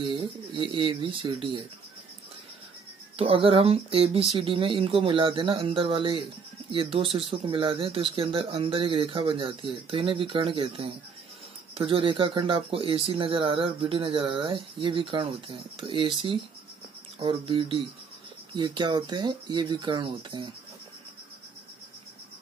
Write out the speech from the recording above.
ये ABCD है। तो अगर हम ABCD में इनको मिला देना, अंदर वाले ये दो शीर्षों को मिला दें तो इसके अंदर अंदर एक रेखा बन जाती है, तो इन्हें विकर्ण कहते हैं। तो जो रेखाखंड आपको AC नजर आ रहा है और BD नजर आ रहा है, ये विकर्ण होते हैं। तो AC और BD ये क्या होते हैं, ये विकर्ण होते हैं।